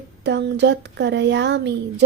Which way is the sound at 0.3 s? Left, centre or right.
Right.